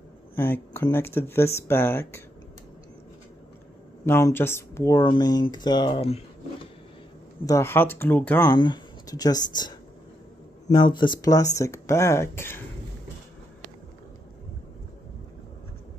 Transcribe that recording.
I connected this back. Now I'm just warming the hot glue gun to just melt this plastic back.